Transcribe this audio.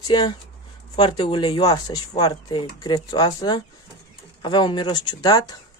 Foarte uleioasă și foarte grețoasă. Avea un miros ciudat.